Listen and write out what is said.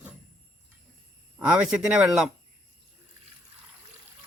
ആവശ്യത്തിന് വെള്ളം.